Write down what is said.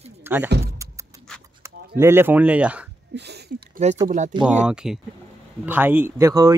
आजा, ले ले फोन ले जा। वैसे तो बुलाते नहीं है। भाई देखो।